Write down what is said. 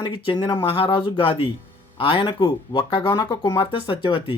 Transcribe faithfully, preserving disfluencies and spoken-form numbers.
చెందిన మహారాజు గాది. ఆయనకు ఒక్కగానొక్క కుమార్తె సత్యవతి.